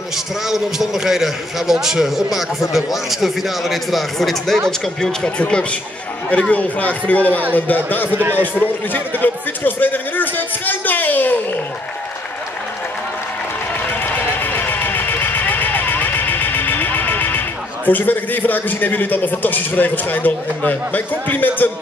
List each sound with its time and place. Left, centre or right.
0.5 s a man's voice: centre; by 8.1 s left
8.1 s a man's voice: right
8.9 s a man's voice: left
13.8 s vehicle: left
17.8 s a man's voice: left